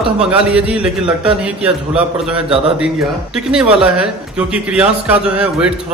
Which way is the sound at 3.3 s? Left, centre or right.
Centre.